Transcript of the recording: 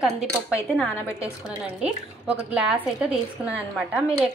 కందిపప్పు అయితే నానబెట్టేసుకున్నానండి. ఒక గ్లాస్ అయితే తీసుకున్నాను అనమాట. మీరు.